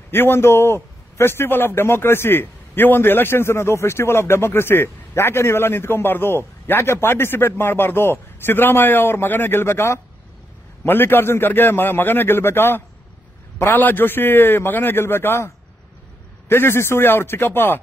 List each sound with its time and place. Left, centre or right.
0.1 s a man's voice: left